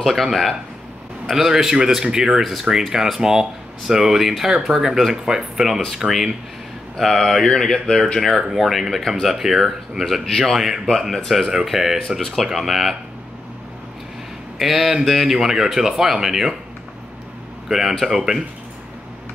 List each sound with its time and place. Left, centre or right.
0.0 s speech: centre
7.0 s speech: centre
8.2 s speech: centre
11.6 s speech: centre
12.2 s speech: centre
12.4 s speech: centre
14.6 s speech: centre
17.6 s speech: centre